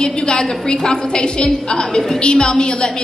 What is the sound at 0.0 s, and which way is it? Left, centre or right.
A woman's voice, left.